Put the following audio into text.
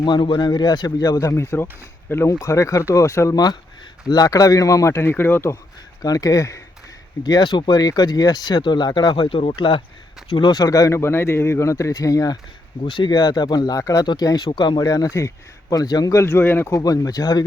જમવાનું બનાવી રહ્યા છે બીજા બધા મિત્રો. એટલે હું ખરેખર તો અસલમાં લાકડા વીણવા માટે નીકળ્યો હતો, કારણ કે ગેસ ઉપર એક જ ગેસ છે, તો લાકડા હોય તો રોટલા ચૂલો સળગાવીને બનાવી દે એવી ગણતરીથી અહીંયા ઘૂસી ગયા હતા. પણ લાકડા તો ક્યાંય સૂકા મળ્યા નથી, પણ જંગલ જોઈ અને ખૂબ જ મજા આવી.